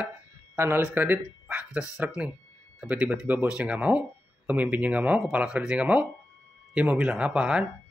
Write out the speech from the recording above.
Analis kredit, wah kita srek nih. Tapi tiba-tiba bosnya nggak mau, pemimpinnya nggak mau, kepala kreditnya nggak mau, ya mau bilang apa kan?